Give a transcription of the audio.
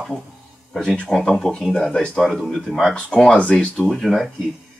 Para a gente contar um pouquinho da história do Milton e Marcos com a Z Studio, né? Que